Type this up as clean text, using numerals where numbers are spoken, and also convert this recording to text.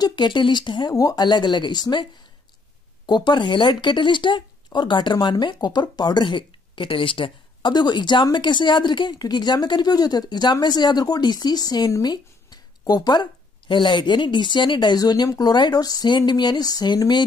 जो कैटलिस्ट है वो अलग अलग है। इसमें copper halide catalyst है और गाटरमान में copper powder catalyst है। अब देखो एग्जाम में कैसे याद रखें, क्योंकि एग्जाम में कंफ्यूज होते हैं। एग्जाम में से याद रखो DC send me copper halide, यानी डीसी यानी डाइजोनियम क्लोराइड और सेंड मी यानी सेंड।